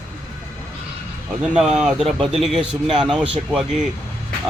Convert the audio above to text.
ಅದನ್ನು ಅದರ ಬದಲಿಗೆ ಸುಮ್ಮನೆ ಅನಾವಶ್ಯಕವಾಗಿ.